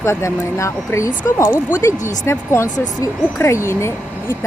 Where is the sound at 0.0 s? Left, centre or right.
Left.